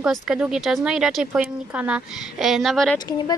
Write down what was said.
Kostkę długi czas, no i raczej pojemnika na woreczki nie będę.